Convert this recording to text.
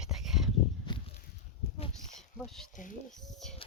Таке. Ось, бачите, є.